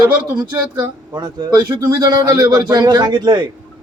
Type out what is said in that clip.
Labour तुमचे आहेत का? कोणाचं? पैसे तुम्ही देणार का लेबरचे? कंपनीला आमच्या सांगितलंय.